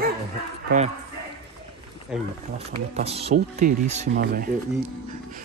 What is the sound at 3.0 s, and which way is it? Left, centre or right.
Speech, centre.